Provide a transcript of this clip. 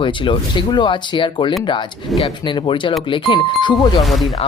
হয়েছিল, সেগুলো আজ শেয়ার করলেন রাজ। ক্যাপশনের পরিচালক লেখেন, শুভ জন্মদিন।